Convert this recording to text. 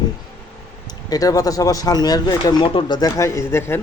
এটার বাতাস আবার সামনে আসবে। এটার মোটরটা দেখায়, এই যে দেখেন।